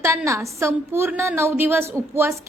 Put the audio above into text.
त्यांना संपूर्ण 9 दिवस उपवास.